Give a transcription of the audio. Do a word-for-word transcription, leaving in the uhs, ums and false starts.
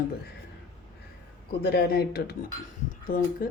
അത് കുതിരാനായിട്ടിടണം. അപ്പോൾ നമുക്ക്.